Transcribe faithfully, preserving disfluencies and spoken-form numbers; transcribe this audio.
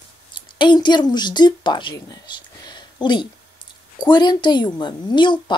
Em termos de páginas, li quarenta e uma mil páginas.